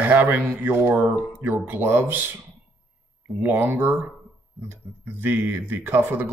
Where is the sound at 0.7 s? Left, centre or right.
Right.